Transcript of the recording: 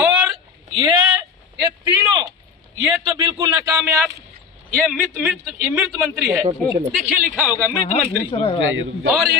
और ये तीनों, ये तो बिल्कुल नाकामयाब, ये मृत मंत्री है, देखिए लिखा होगा मृत मंत्री। और।